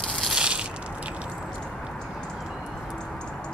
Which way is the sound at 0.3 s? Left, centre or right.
Centre.